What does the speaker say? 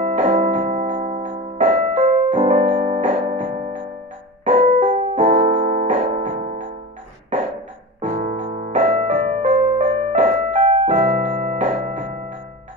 (no speech)